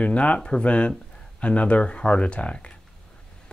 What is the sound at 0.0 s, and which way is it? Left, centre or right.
Speech, left.